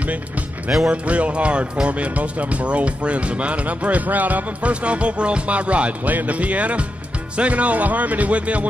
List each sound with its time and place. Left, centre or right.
0.8 s speech: right